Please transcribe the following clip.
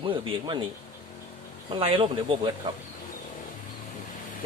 มือเบรกมันนี่ มันไล่ลมได้บ่เบิดครับ